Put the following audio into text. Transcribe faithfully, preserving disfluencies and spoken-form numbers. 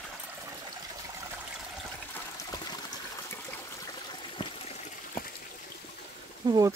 Вот.